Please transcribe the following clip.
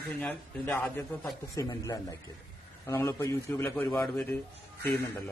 കഴിഞ്ഞാൽ ഇതിന്റെ ആദ്യത്തെ തട്ട് സിമെന്റിലാണ് ഉണ്ടാക്കിയത്. അത് നമ്മളിപ്പോ യൂട്യൂബിലൊക്കെ ഒരുപാട് പേര് ചെയ്യുന്നുണ്ടല്ലോ.